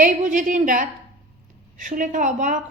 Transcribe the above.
এই বুঝি দিন রাত। সুলেখা অবাক।